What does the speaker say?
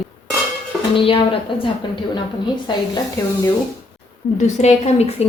आणि यावर आता झाकण ठेवून आपण हे साईडला ठेवून देऊ. दुसऱ्या एका मिक्सिंग.